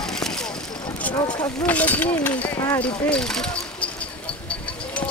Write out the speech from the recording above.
Alcavala Pari, baby.